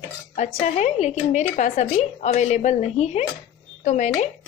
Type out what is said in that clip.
अच्छा है, लेकिन मेरे पास अभी अवेलेबल नहीं है तो मैंने।